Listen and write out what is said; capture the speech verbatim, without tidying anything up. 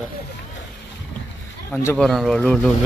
மஞ்சள் போகிறான். Low low.